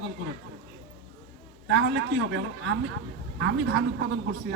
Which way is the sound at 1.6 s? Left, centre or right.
Right.